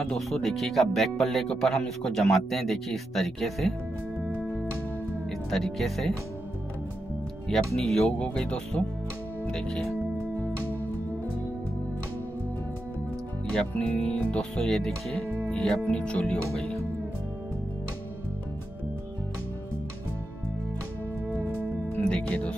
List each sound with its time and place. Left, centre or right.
0.3 s speech: centre
4.4 s music: centre
5.5 s speech: centre
7.4 s speech: centre
8.2 s speech: centre
13.5 s speech: left
16.5 s speech: centre
22.0 s speech: centre